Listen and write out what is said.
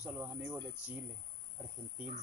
A los amigos de Chile, Argentina.